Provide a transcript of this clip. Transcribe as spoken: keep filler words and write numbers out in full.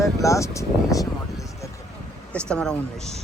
Last উনিশের model. দেখেন, ইস্তেমারা উনিশ।